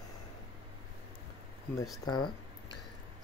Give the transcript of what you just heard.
¿Dónde estaba?